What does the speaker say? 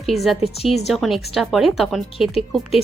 পিৎজাতে cheese যখন extra পড়ে তখন খেতে খুব।